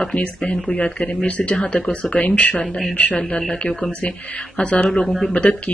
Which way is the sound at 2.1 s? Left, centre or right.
Left.